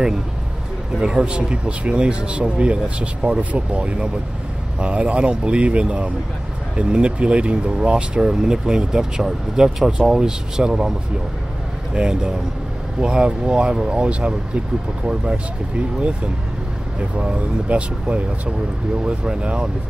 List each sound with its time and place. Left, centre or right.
1.0 s speech: right
8.2 s speech: centre
17.2 s speech: right